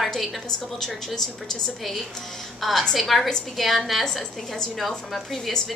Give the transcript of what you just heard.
Our Dayton Episcopal churches who participate. St. Margaret's began this, I think, as you know from a previous video.